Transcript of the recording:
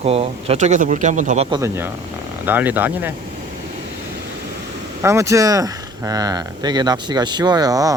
저쪽에서 물개 한 번 더 봤거든요. 난리도 아니네. 아무튼 되게 낚시가 쉬워요.